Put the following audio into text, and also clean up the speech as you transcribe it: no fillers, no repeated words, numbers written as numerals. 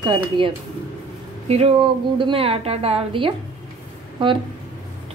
कर दिया। फिर वो गुड़ में आटा डाल दिया और।